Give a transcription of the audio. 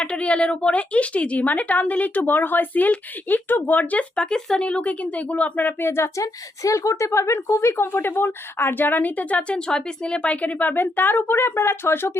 ম্যাটেরিয়ালের উপরে স্টিজি, মানে টান দিলে একটু বড় হয় সিল্ক, একটু গর্জেস পাকিস্তানি লুকে কিন্তু এগুলো আপনারা পেয়ে যাচ্ছেন, সেল করতে পারবেন, খুবই কমফোর্টেবল। আর যারা নিতে চাচ্ছেন 6 পিস নিলে পাইকারি পাবেন, তার উপরে আপনারা 600।